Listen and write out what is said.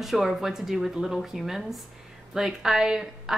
Sure of what to do with little humans. Like, I